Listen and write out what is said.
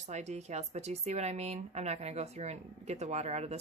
Slide decals, but do you see what I mean? I'm not going to go through and get the water out of this.